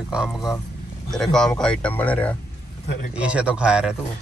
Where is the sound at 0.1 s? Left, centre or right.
Centre.